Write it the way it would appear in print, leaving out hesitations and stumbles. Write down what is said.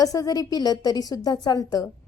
तसं जरी पिलं तरीसुद्धा चालतं.